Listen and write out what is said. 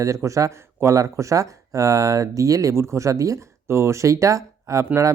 পেঁয়াজের খোসা, কলার খোসা দিয়ে, লেবুর খোসা দিয়ে, তো সেইটা আপনারা।